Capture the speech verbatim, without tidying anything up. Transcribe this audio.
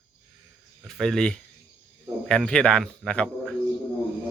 เปิดไฟหรี่ แผ่นเพดานนะครับ สวัสดีพี่น้อง